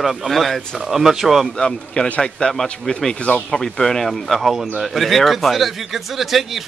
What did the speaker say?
But I'm not sure I'm going to take that much with me because I'll probably burn out a hole in the aeroplane. If you consider taking it